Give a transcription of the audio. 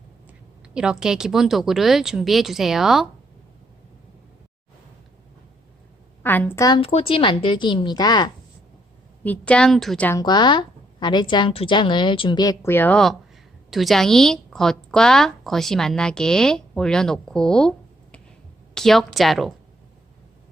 이렇게 기본 도구를 준비해 주세요. 안감 꼬지 만들기입니다. 윗장 두 장과 아랫장 두 장을 준비했고요. 두 장이 겉과 겉이 만나게 올려놓고 기역자로.